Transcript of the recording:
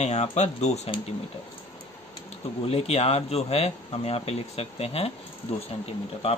यहाँ पर 2 सेंटीमीटर। तो गोले की आर जो है हम यहाँ पे लिख सकते हैं 2 सेंटीमीटर। तो आप।